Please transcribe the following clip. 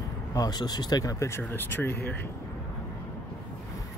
Oh, so she's taking a picture of this tree here.